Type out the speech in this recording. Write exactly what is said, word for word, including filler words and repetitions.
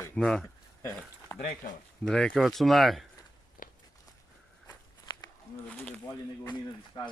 Da. Drekavac. Drekavac u najavi. Ima da bude bolje nego u Nina Discovery.